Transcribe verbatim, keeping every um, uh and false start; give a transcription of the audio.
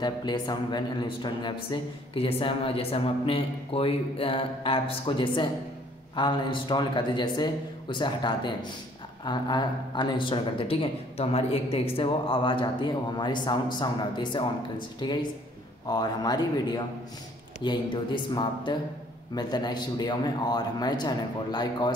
है play sound when uninstalling app से, कि जैसे हम जैसे हम अपने कोई ऐप्स को जैसे अनइंस्टॉल करते, जैसे उसे हटाते हैं, अनइंस्टॉल करते हैं, ठीक है, तो हमारी एक तरीके से वो आवाज़ आती है, वो हमारी साउंड साउंड आती है इसे ऑन करने से, ठीक है। और हमारी वीडियो यहीं तो होती समाप्त, मिलता है नेक्स्ट वीडियो में। और हमारे चैनल को लाइक और।